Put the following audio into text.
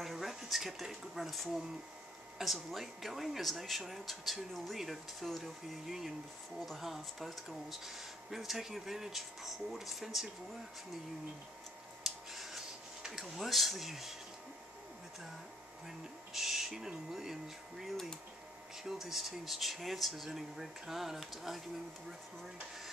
Rapids kept their good run of form as of late going as they shot out to a 2-0 lead over the Philadelphia Union before the half, both goals really taking advantage of poor defensive work from the Union. It got worse for the Union with when Sheanon Williams really killed his team's chances, earning a red card after arguing with the referee.